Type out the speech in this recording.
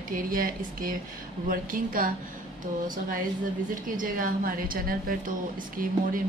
Criteria है इसके working का। तो so guys visit कीजिएगा हमारे चैनल पर, तो इसकी मोर।